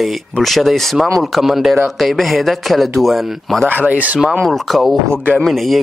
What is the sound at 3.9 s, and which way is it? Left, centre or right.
Speech, right.